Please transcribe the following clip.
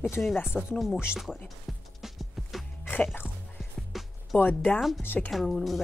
می‌تونید دستاتون رو مشت کنین. خیلی خوب. با دم شکممون رو.